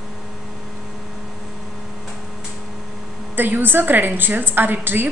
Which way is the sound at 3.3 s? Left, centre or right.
Right.